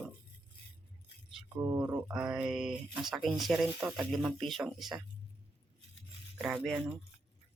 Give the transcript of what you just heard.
Siguro ay nasa 15 rin to, tag 5 piso ang isa. Grabe ano.